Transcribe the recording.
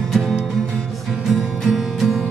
(no speech)